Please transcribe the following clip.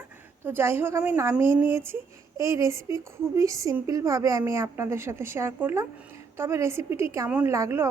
তো যাই হোক, আমি নামিয়ে নিয়েছি। এই রেসিপি খুবই সিম্পলভাবে আমি আপনাদের সাথে শেয়ার করলাম। তবে রেসিপিটি কেমন লাগলো?